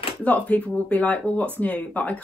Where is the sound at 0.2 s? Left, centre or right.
Left.